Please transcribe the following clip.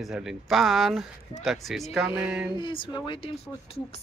Is having fun. The taxi is coming. Yes, we're waiting for Tux.